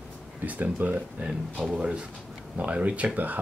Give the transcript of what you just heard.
Distemper and parvovirus. Now I already checked the